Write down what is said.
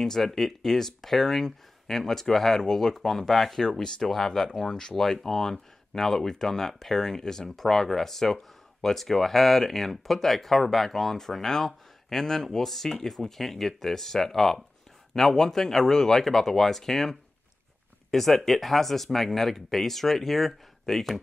Means that it is pairing. And let's go ahead, we'll look on the back here. We still have that orange light on. Now that we've done that, pairing is in progress. So let's go ahead and put that cover back on for now, and then we'll see if we can't get this set up. Now, one thing I really like about the Wyze Cam is that it has this magnetic base right here that you can